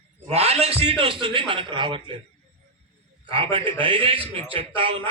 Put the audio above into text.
వాళ్ళకి సీట్ వస్తుంది, మనకు రావట్లేదు. కాబట్టి దయచేసి మీకు చెప్తా ఉన్నా.